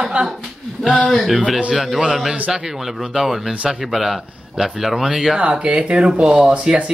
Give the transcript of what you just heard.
Impresionante. Bueno, el mensaje, como le preguntaba, el mensaje para la Filarmónica. No, que este grupo siga así.